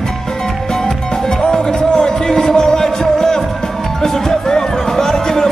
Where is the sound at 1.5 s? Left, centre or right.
Left.